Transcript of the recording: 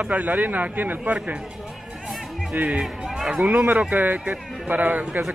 Bailarina aquí en el parque. ¿Y algún número para que se